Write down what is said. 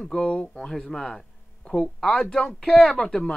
Goal on his mind. Quote, I don't care about the money.